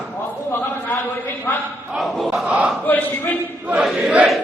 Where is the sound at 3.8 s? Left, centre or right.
Centre.